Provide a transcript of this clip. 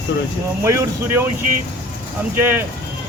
मयूर सूर्यवंशी, आमचे.